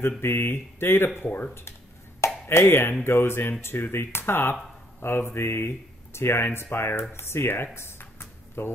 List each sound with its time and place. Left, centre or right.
0.2 s speech: left
2.1 s chopping: left
2.7 s music: left
3.6 s speech: left
7.2 s a sound: left